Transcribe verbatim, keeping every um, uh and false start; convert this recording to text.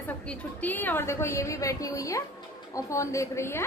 सबकी छुट्टी। और देखो ये भी बैठी हुई है और फोन देख रही है।